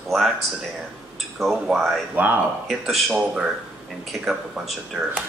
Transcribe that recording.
Black sedan to go wide, hit the shoulder, and kick up a bunch of dirt.